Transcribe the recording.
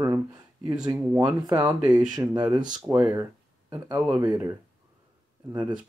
Room using one foundation that is square, an elevator, and that is.